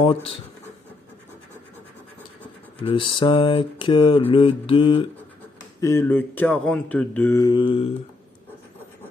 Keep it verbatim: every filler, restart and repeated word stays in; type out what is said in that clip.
Le cinq, le deux et le quarante-deux.